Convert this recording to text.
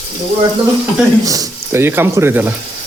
तर एक काम करूया त्याला.